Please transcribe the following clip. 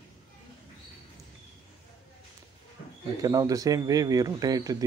Okay, now the same way we rotate